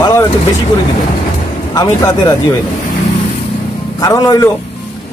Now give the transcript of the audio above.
ভাড়াও একটু বেশি করে দিবেন। আমি তাতে রাজি হইলাম। কারণ হইল,